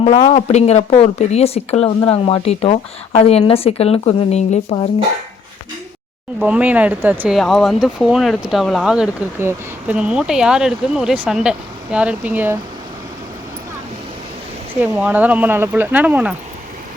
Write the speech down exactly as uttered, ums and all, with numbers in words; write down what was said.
கிளம்பலாம் அப்படிங்கிறப்போ ஒரு பெரிய சிக்கலில் வந்து நாங்கள் மாட்டிட்டோம். அது என்ன சிக்கல்னு கொஞ்சம் நீங்களே பாருங்கள். பொம்மையை நான் எடுத்தாச்சு. அவள் வந்து ஃபோன் எடுத்துட்டா, அவள் ஆக எடுக்கிறதுக்கு. இப்போ இந்த மூட்டை யார் எடுக்குன்னு ஒரே சண்டை. யார் எடுப்பீங்க? சரி, மோனா தான் ரொம்ப நல்ல பிள்ளை. நட மோனா.